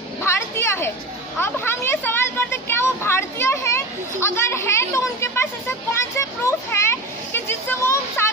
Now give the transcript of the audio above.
भारतीय है। अब हम ये सवाल करते, क्या वो भारतीय है? अगर है तो उनके पास ऐसे कौन से प्रूफ है कि जिससे वो?